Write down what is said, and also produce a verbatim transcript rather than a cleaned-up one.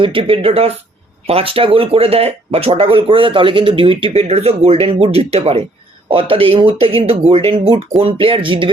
Dmitry Petratos পাঁচটা গোল করে দেয় বা ছটা গোল করে দেয়, তাহলে কিন্তু দিমিত্রি পেট্রাটসও গোল্ডেন বুট জিততে পারে। অর্থাৎ এই মুহূর্তে কিন্তু গোল্ডেন বুট কোন প্লেয়ার জিতবে।